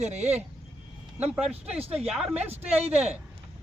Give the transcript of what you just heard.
ರೀ? ನಮ್ಮ ಪ್ರಶ್ನೆ ಇಷ್ಟ, ಯಾರ ಮೇಲೆ ಸ್ಟೇ ಇದೆ?